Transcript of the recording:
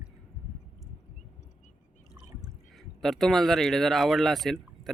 तर तुम्हाला जर व्हिडिओ जर आवडला असेल तर.